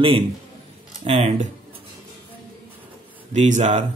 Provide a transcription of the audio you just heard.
And these are.